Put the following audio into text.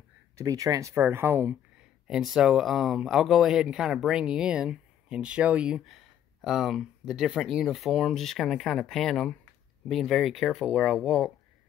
To be transferred home. And so I'll go ahead and kind of bring you in and show you the different uniforms. Just kind of pan them, being very careful where I walk.